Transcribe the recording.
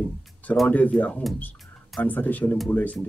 Surrounded their homes and started shelling bullets in.